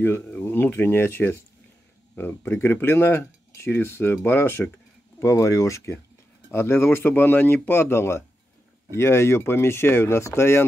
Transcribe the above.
Ее внутренняя часть прикреплена через барашек к поварешке. А для того, чтобы она не падала, я ее помещаю на стоянку.